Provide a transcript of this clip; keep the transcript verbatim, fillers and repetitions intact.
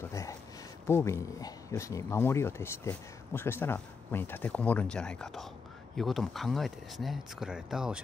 で、防備に、要するに守りを徹して、もしかしたらここに立てこもるんじゃないかということも考えてですね、作られたお城。